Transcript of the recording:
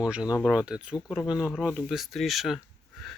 Може набрати цукор винограду швидше.